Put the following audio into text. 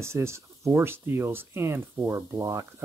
Assists, 4 steals, and 4 blocks.